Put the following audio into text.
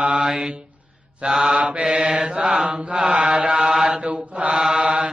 Sabbe saṅkhārā dukkhā.